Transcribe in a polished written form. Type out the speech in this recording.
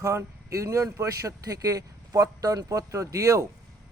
এখন ইউনিয়ন পরিষদ থেকে প্রত্যয়নপত্র দিয়েও।